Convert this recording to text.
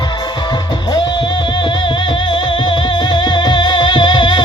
હે.